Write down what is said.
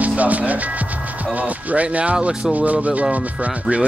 Stop there. Hello. Right now it looks a little bit low in the front. Really?